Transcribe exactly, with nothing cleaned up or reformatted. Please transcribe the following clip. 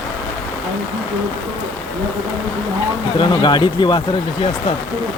मित्रांनो, गाडीतली वासरं जशी असतात.